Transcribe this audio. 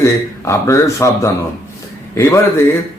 আপনারা সাবধান হন। এবারেতে।